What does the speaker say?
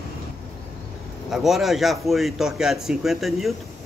Agora já foi torqueado 50 newton.